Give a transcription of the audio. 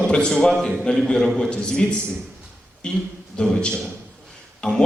Працювати на любій роботі звідси і до вечора. А